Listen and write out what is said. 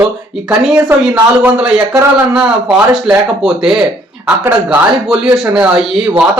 ఈ కనీసం ఈ 400 ఎకరాలన్న ఫారెస్ట్ లేకపోతే అక్కడ గాలి పొల్యూషన్ అయ్యి.